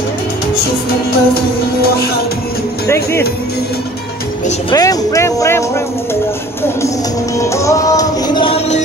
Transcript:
شوف هما فين وحبيبي. Take this. Frame, frame, frame, frame.